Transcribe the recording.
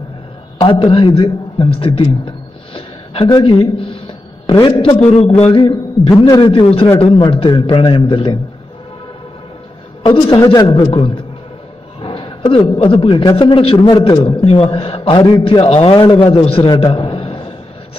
ಆ ತರಹ ಇದೆ ನಮ್ಮ ಸ್ಥಿತಿ ಅಂತ. ಹಾಗಾಗಿ ಪ್ರಯತ್ನಪೂರ್ವಕವಾಗಿ ಭಿನ್ನ ರೀತಿಯ ಉಸಿರಾಟವನ್ನು ಮಾಡ್ತೇವೆ ಪ್ರಾಣಾಯಾಮದಲ್ಲಿ. ಅದು ಸಹಜ ಆಗಬೇಕು ಅಂತ. ಅದು ಅದು ಕೆಲಸ ಮಾಡೋಕೆ ಶುರು ಮಾಡುತ್ತೆ ಅದು. ನೀವು ಆ ರೀತಿಯ ಆಳವಾದ ಉಸಿರಾಟ.